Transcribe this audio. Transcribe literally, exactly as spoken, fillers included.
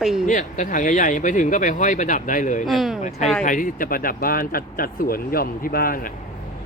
ปี เนี่ยกระถางใหญ่ๆไปถึงก็ไปห้อยประดับได้เลยเนี่ย อืม ใคร ใช่ ใครที่จะประดับบ้านจัดจัดสวนหย่อมที่บ้านอ่ะ